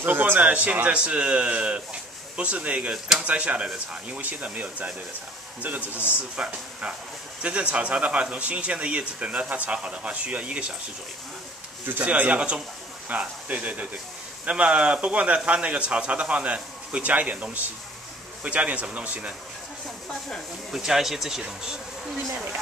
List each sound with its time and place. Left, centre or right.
0.0 s speech: right
12.0 s speech: right
20.1 s speech: centre
20.7 s speech: centre